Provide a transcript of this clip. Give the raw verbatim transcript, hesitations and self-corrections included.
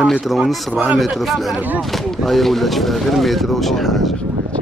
متر ونص، أربعة متر في العلو، هاي ولات فيها غير متر وشي حاجة.